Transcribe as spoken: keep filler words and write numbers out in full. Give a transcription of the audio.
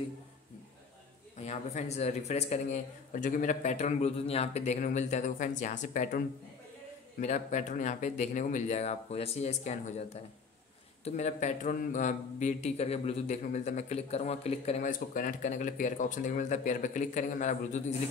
यहाँ पे friends refresh करेंगे और जो कि मेरा पैटर्न ब्लूटूथ यहाँ पे देखने को मिलता है। तो फ्रेंड्स यहाँ से पैटर्न मेरा पैटर्न यहाँ पे देखने को मिल जाएगा आपको, जैसे ये स्कैन हो जाता है तो मेरा pattern B T करके ब्लूटूथ देखने को मिलता है। मैं क्लिक करूँगा, क्लिक करेंगे इसको कनेक्ट करने के लिए पेयर का ऑप्शन देखने को मिलता है, पेयर पे क्लिक करेंगे मेरा ब्लूटूथ इजीली।